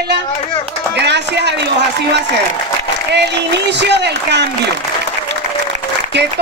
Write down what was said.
Gracias a Dios, así va a ser. El inicio del cambio. Que